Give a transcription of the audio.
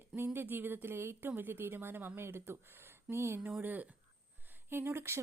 നിന്റെ ജീവിതത്തിലെ ഏറ്റവും വലിയ തീരുമാനം അമ്മ എടുത്തു. നീ എന്നോട്.